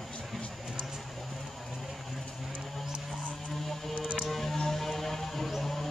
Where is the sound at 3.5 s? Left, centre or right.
Centre.